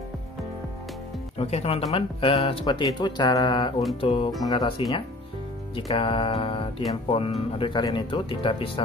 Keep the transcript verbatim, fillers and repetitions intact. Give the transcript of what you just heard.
Oke teman-teman, eh, seperti itu cara untuk mengatasinya. Jika di handphone Android kalian itu tidak bisa.